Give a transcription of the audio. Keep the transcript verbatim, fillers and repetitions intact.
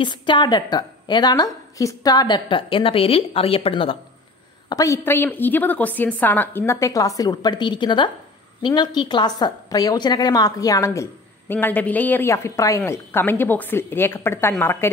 ഹിസ്റ്റാഡട്ട്. ഏതാണ്? ഹിസ്റ്റാഡട്ട് എന്ന പേരിൽ അറിയപ്പെടുന്നത്. അപ്പൊ ഇത്രയും ഇരുപത് ക്വസ്റ്റ്യൻസ് ആണ് ഇന്നത്തെ ക്ലാസ്സിൽ ഉൾപ്പെടുത്തിയിരിക്കുന്നത്. നിങ്ങൾക്ക് ഈ ക്ലാസ് പ്രയോജനകരമാക്കുകയാണെങ്കിൽ നിങ്ങളുടെ വിലയേറിയ അഭിപ്രായങ്ങൾ കമന്റ് ബോക്സിൽ രേഖപ്പെടുത്താൻ മറക്കരുത്.